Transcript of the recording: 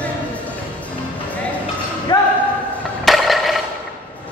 Go!